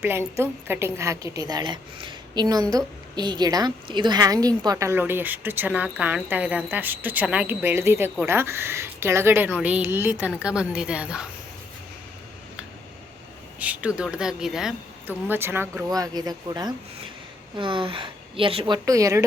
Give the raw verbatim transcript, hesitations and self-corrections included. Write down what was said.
ಪ್ಲ್ಯಾಂಟ್ದು cutting ಹಾಕಿಟ್ಟಿದ್ದಾಳೆ. ಇನ್ನೊಂದು ಈ ಗಿಡ, ಇದು ಹ್ಯಾಂಗಿಂಗ್ ಪಾಟಲ್ಲಿ ನೋಡಿ ಎಷ್ಟು ಚೆನ್ನಾಗಿ ಕಾಣ್ತಾ ಇದೆ ಅಂತ, ಅಷ್ಟು ಚೆನ್ನಾಗಿ ಬೆಳೆದಿದೆ ಕೂಡ. ಕೆಳಗಡೆ ನೋಡಿ ಇಲ್ಲಿ ತನಕ ಬಂದಿದೆ ಅದು, ಇಷ್ಟು ದೊಡ್ಡದಾಗಿದೆ, ತುಂಬ ಚೆನ್ನಾಗಿ ಗ್ರೋ ಆಗಿದೆ ಕೂಡ. ಎರ್ ಒಟ್ಟು ಎರಡು.